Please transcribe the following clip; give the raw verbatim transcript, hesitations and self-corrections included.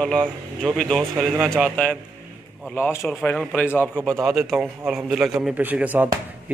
जो भी दोस्त ख़रीदना चाहता है, और लास्ट और फाइनल प्राइस आपको बता देता हूँ, अल्हम्दुलिल्लाह कमी पेशी के साथ।